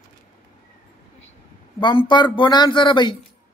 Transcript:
Bumper बोनान्सा रे भाई।